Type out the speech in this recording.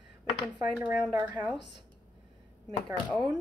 We can find around our house, make our own.